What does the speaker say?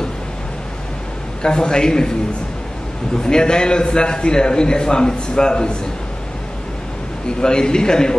כף החיים מביא את זה. אני עדיין לא הצלחתי להבין איפה המצווה בזה. היא כבר הדליקה נרות.